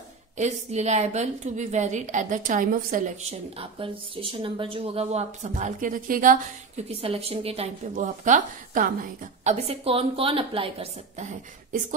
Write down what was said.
Is liable to be varied at the time of selection. आपका registration number जो होगा वो आप संभाल के रखिएगा क्योंकि सिलेक्शन के टाइम पे वो आपका काम आएगा। अब इसे कौन कौन अप्लाई कर सकता है? इसको।